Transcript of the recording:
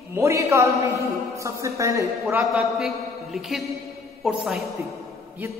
मौर्य काल में ही सबसे पहले पुरातात्विक, लिखित और साहित्यिक ये